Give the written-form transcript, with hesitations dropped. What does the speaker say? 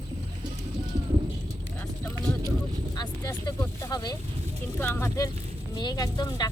কাজটা মনে হচ্ছে খুব আস্তে আস্তে করতে হবে, কিন্তু আমাদের মেঘ একদম।